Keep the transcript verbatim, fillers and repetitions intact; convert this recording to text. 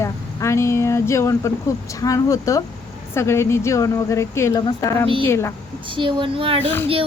आणि जेवण पण खूप छान होतं. सगळ्यांनी जेवण वगैरे केलं, मस्त आराम केला. जेवण वाढून जेवण.